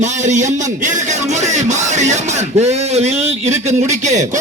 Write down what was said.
மாரியம்மன். இருக்கன்குடி மாரியம்மன். கோவில் இருக்கன்குடிக்கு.